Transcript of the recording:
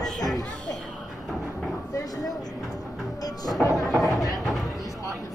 Jeez. There's no, it should not happen. These pockets.